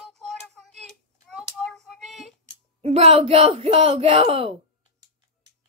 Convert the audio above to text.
Portal for me. Bro, portal for me. Bro, go, go, go.